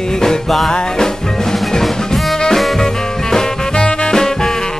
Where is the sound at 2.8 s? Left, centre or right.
Centre.